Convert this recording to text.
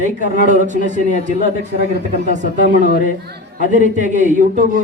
ಜೈ ಕರ್ನಾಟಕ ರಕ್ಷಣಾ ಸೇನೆಯ ಜಿಲ್ಲಾಧ್ಯಕ್ಷರಾಗಿರ್ತಕ್ಕಂಥ ಸದ್ದಾಮಣ್ಣವರೇ, ಅದೇ ರೀತಿಯಾಗಿ ಯೂಟ್ಯೂಬ್.